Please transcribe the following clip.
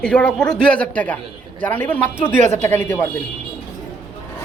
এই জোড়া পড়বে 2000 টাকা। যারা নেবেন মাত্র 2000 টাকা নিতে পারবেন।